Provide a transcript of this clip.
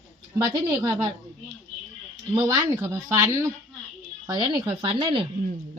บัดที่นี่ข่อยผัด เมื่อวานนี่ข่อยผัดฝัน ข่อยได้นี่ข่อยฝันได้นี่ อืม